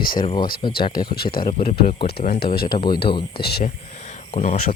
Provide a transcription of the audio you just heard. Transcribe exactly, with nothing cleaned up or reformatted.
অফিসের বস বা যাকে খুশি তার উপরে প্রয়োগ করতে পারেন, তবে সেটা বৈধ উদ্দেশ্যে, কোনো অসৎ।